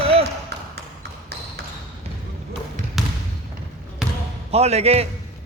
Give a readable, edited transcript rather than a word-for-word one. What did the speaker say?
파울 4개.